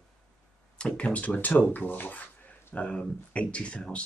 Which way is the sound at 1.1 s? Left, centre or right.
Left.